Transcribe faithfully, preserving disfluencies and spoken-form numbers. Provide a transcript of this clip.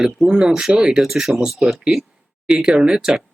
পূর্ণ অংশ, এটা হচ্ছে সমস্ত আর কি, এই কারণে চার।